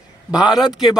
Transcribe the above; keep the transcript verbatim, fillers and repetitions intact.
भारत के।